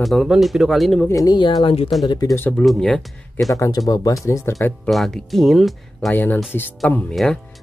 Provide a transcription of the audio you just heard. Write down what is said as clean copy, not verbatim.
Nah teman-teman, di video kali ini mungkin ini ya lanjutan dari video sebelumnya. Kita akan coba bahas ini terkait plugin layanan sistem ya.